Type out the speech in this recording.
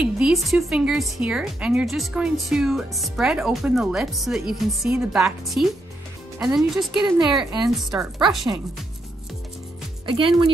Take these two fingers here and you're just going to spread open the lips so that you can see the back teeth, and then you just get in there and start brushing. Again, when